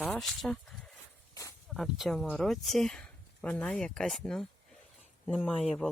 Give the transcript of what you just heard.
Краща, а в цьому році вона якась, ну, немає.